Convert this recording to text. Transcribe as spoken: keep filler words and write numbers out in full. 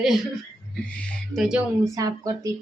તો જો હું સાફ કરતી.